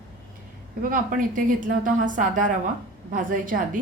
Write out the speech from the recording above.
हे बघा, आपण इथे घेतला होता हा साधा रवा भाजायच्या आधी.